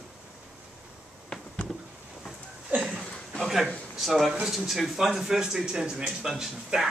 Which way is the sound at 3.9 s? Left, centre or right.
Centre.